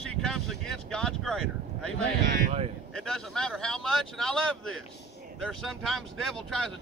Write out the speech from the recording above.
Comes against God's greater. Amen. Amen. It doesn't matter how much, and I love this. There's sometimes the devil tries to